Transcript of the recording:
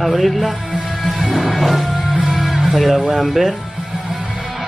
Abrirla para que la puedan ver.